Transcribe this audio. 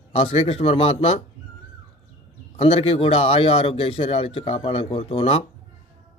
ఆ శ్రీకృష్ణ పరమాత్మ అందరికీ కూడా ఆయు ఆరోగ్య ఐశ్వర్యాలు ఇచ్చి కాపాడాలని కోరుతున్నాం.